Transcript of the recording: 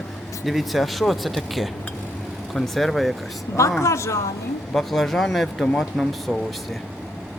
Дивіться, а що це таке? Консерва якась. Баклажани. Баклажани в томатному соусі.